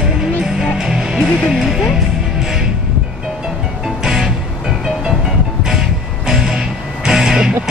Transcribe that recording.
You hear the music?